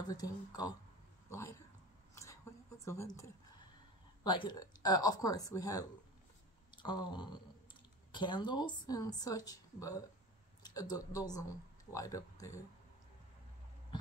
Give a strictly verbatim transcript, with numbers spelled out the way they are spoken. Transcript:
Everything got lighter when it was invented. Like, uh, of course, we had um, candles and such, but th- those don't light up the.